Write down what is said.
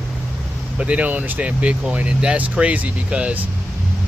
But they don't understand Bitcoin, and that's crazy because